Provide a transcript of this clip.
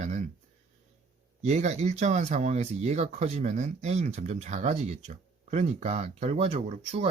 얘가 일정한 상황에서 얘가 커지면은 A는 점점 작아지겠죠. 그러니까 결과적으로 Q가